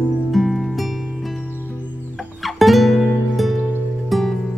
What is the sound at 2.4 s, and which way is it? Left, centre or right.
Music, centre.